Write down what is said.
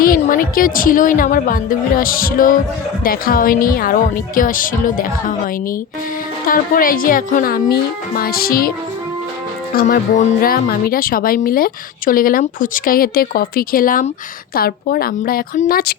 মানে কেউ ছিলই না। আমার বান্ধবীরা আসছিলো, দেখা হয়নি, আরও অনেক কেউ আসছিলো, দেখা হয়নি। তারপর এই যে এখন আমি, মাসি, আমার বোনরা, মামিরা সবাই মিলে চলে গেলাম ফুচকা খেতে, কফি খেলাম। তারপর আমরা এখন নাচ।